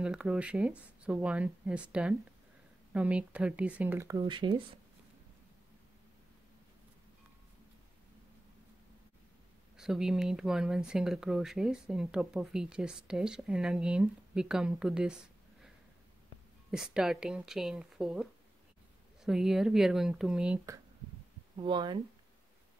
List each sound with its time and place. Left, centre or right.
0.0 s speech: centre
9.8 s speech: centre
16.7 s speech: centre